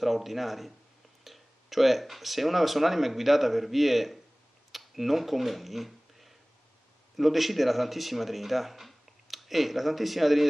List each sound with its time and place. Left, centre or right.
0.0 s speech: centre